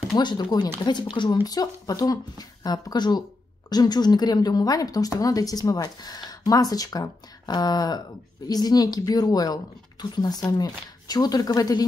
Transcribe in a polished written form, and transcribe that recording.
Больше другого нет. Давайте покажу вам все, потом покажу жемчужный крем для умывания, потому что его надо идти смывать. Масочка из линейки Be Royal. Тут у нас с вами чего только в этой линейке.